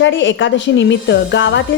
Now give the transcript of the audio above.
आषाढी एकादशी निमित्त गावातील.